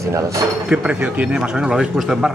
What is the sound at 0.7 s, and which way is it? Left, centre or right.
Speech, centre.